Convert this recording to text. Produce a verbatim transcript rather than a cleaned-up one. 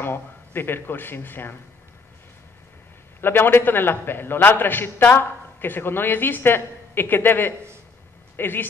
Dei percorsi insieme. L'abbiamo detto nell'appello, l'altra città che secondo noi esiste e che deve esistere.